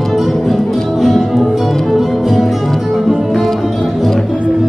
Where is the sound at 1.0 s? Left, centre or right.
Centre.